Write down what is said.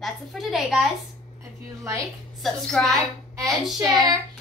That's it for today, guys. If you like, subscribe, and share.